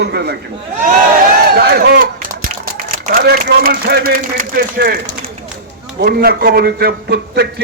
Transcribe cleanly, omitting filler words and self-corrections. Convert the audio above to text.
চলবে না কিন্তু। যাই হোক, তারেক রহমান সাহেবের নির্দেশে বন্যা কবলিত প্রত্যেকটি।